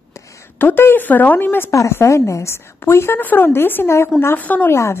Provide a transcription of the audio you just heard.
Τότε οι φρόνιμες παρθένες που είχαν φροντίσει να έχουν άφθονο λάδι,